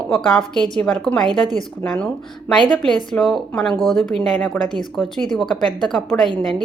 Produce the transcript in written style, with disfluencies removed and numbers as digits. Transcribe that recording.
ఒక half KG వరకు మైదా తీసుకున్నాను. మైదా ప్లేస్లో మనం గోధుమ పిండి అయినా కూడా తీసుకోవచ్చు. ఇది ఒక పెద్ద కప్పుడు అయిందండి.